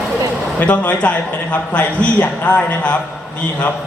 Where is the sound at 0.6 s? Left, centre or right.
Left.